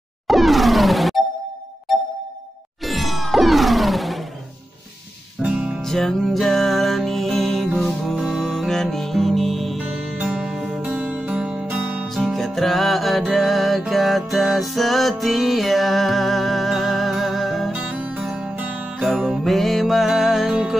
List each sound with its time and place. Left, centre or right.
0.3 s music: centre
2.8 s music: centre
5.5 s music: right
5.8 s music: centre
10.2 s music: centre
10.5 s music: centre
10.8 s music: right
11.7 s music: right
12.1 s music: centre
17.8 s music: right
18.2 s music: centre
18.6 s music: right
19.4 s music: centre